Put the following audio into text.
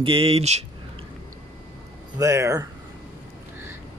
Gauge there.